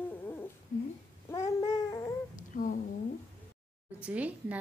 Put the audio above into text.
हो चाहिँ।